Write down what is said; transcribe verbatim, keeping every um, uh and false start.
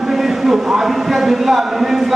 Medalist Aditya Birla linen.